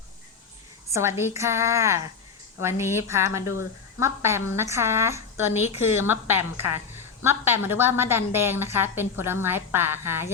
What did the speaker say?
สวัสดีค่ะ วันนี้พามาดูมะแปมนะคะ ตัวนี้คือมะแปมค่ะ มะแปมหรือว่ามะดันแดงนะคะ เป็นผลไม้ป่าหา